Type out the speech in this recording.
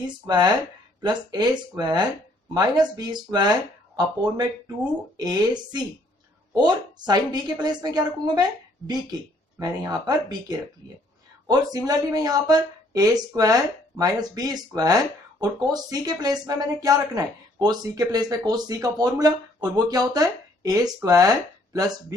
Square plus a square minus b square upon में 2ac। और sine B के place में क्या रखूंगा मैं, बी के, मैंने यहां पर बी के रख लिया। और सिमिलरली मैं यहां पर a square minus b square और कोस सी के प्लेस में मैंने क्या रखना है, कोस सी के प्लेस में कोस सी का फॉर्मूला, और वो क्या होता है, a square plus b।